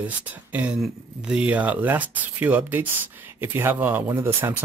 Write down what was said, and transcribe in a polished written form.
In the last few updates, if you have one of the Samsung